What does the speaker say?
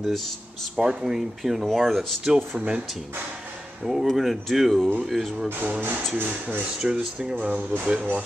This sparkling Pinot Noir that's still fermenting. And what we're going to do is we're going to kind of stir this thing around a little bit and watch.